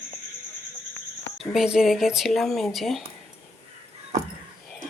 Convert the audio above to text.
ভেজে রেখেছিলাম, এই যে।